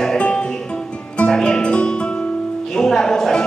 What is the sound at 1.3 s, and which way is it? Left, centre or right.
Speech, centre.